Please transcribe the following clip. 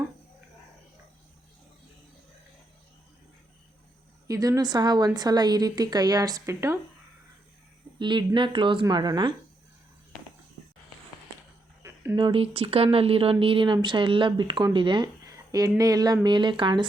ಇದನ್ನು ಸಹ ಒಂದು ಸಲ ಈ ರೀತಿ ಕೈ ಆಡಿಸ್ಬಿಟ್ಟು ಲಿಡ್ನ ಕ್ಲೋಸ್ ಮಾಡೋಣ. ನೋಡಿ, ಚಿಕನ್ನಲ್ಲಿರೋ ನೀರಿನ ಅಂಶ ಎಲ್ಲ ಬಿಟ್ಕೊಂಡಿದೆ, ಎಣ್ಣೆ ಎಲ್ಲ ಮೇಲೆ ಕಾಣಿಸ್ತಾ.